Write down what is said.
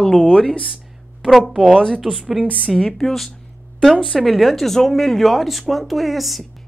Valores, propósitos, princípios tão semelhantes ou melhores quanto esse.